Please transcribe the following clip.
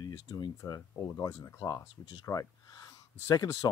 Is doing for all the guys in the class, which is great. The second assignment.